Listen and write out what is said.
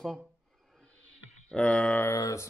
For?